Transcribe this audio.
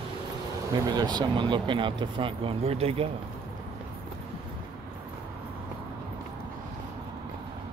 Maybe there's someone looking out the front going, where'd they go?